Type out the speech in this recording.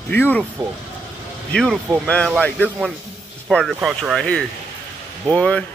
Beautiful, beautiful, man. Like this one is part of the culture right here. Boy.